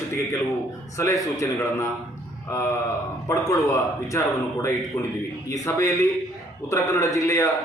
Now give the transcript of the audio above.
ಜೊತೆಗೆ ಕೆಲವು ಸಲಹೆ ಸೂಚನೆಗಳನ್ನು ಪಡ್ಕೊಳ್ಳುವ ವಿಚಾರವನ್ನು ಕೂಡ ಇಟ್ಕೊಂಡಿದ್ದೀವಿ. ಈ ಸಭೆಯಲ್ಲಿ ಉತ್ತರ ಕನ್ನಡ ಜಿಲ್ಲೆಯ